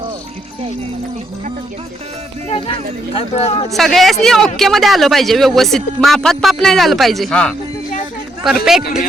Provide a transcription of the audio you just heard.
सगळ्यांनी ओके मध्ये आलं पाहिजे, व्यवस्थित, मापात पाप नाही झालं पाहिजे. परफेक्ट.